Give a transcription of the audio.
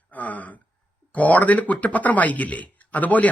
കോടതിയിൽ കുറ്റപത്രം വായിക്കില്ലേ, അതുപോലെ.